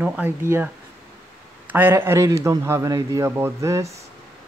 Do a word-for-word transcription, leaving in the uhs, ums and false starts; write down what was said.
No idea. I, I really don't have an idea about this.